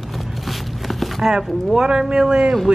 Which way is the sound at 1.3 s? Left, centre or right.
Centre.